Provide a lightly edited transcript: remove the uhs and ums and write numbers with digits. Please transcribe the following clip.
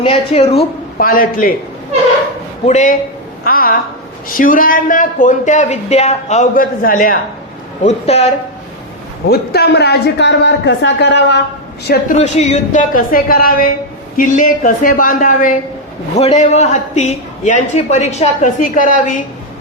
सोन्याचे रूप पालटले. पुढे आ, शिवरायांना कोणत्या विद्या अवगत झाल्या? उत्तर, उत्तम राजकारभार कसा करावा, शत्रूशी युद्ध कसे करावे, किल्ले कसे बांधावे, घोडे व हत्ती यांची परीक्षा कशी करावी.